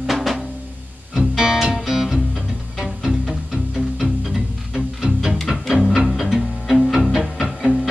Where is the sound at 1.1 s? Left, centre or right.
Centre.